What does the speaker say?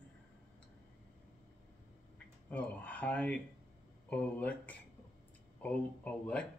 Oh, hi, Olek. Olek.